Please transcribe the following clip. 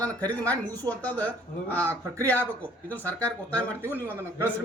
ಖರೀದಿ ಮಾಡಿ ಮುಗಿಸುವಂಥದ್ದು ಪ್ರಕ್ರಿಯೆ ಆಗಬೇಕು. ಇದನ್ನ ಸರ್ಕಾರಕ್ಕೆ ಒತ್ತಾಯ ಮಾಡ್ತೀವಿ. ನೀವು ಅದನ್ನು ಕಳಿಸ್ರಿ.